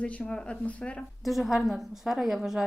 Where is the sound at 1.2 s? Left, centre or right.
Centre.